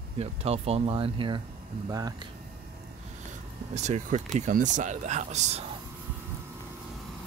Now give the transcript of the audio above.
You have telephone line here in the back. Let's take a quick peek on this side of the house.